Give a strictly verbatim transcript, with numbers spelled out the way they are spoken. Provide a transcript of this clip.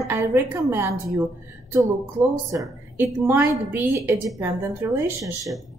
I recommend you to look closer. It might be a dependent relationship.